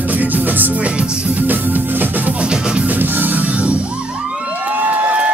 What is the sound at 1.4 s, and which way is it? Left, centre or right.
Music, right.